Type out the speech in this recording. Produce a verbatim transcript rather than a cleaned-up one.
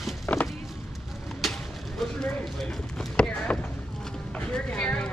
What's your name, lady? Kara. You're Kara.